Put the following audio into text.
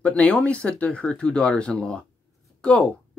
But Naomi said to her two daughters-in-law, "Go,